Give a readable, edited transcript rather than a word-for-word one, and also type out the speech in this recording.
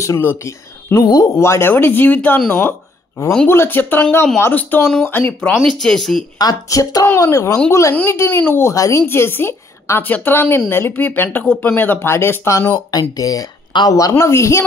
లోకి నువ్వు వాడెవడి జీవితాన్నో రంగుల చిత్రంగా మారుస్తాను అని ప్రామిస్ చేసి ఆ చిత్రంలోని రంగులన్నిటినీ నువ్వు హరించేసి ఆ చిత్రాన్ని నలిపి పెంటకుప్ప మీద పాడేస్తాను అంటే ఆ వర్ణ విహీన.